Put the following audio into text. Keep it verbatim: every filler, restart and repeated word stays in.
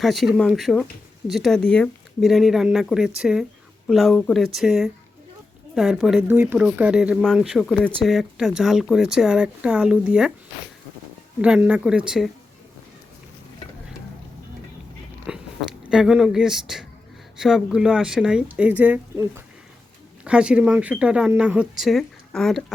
খাসির মাংস, যেটা দিয়ে বিরিয়ানি রান্না করেছে, পোলাও করেছে, তারপরে দুই প্রকারের মাংস করেছে, একটা ঝাল করেছে আর একটা আলু দিয়ে রান্না করেছে। এখনও গেস্ট সবগুলো আসে নাই। এই যে খাসির মাংসটা রান্না হচ্ছে আর।